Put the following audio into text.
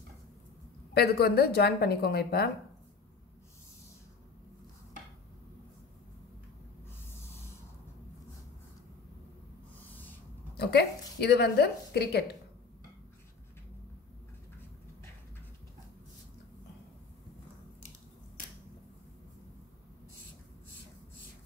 இப்போ இதுக்கு வந்து ஜாயின் பண்ணிக்கோங்க. இப்போ ஓகே, இது வந்து கிரிக்கெட்.